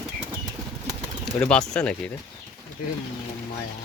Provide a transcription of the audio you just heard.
ওটা বাচ্চা নাকি এটা? মায়া।